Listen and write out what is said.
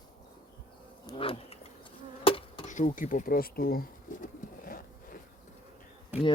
Pszczółki po prostu nie.